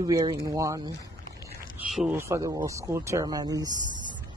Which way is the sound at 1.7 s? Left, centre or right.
Centre.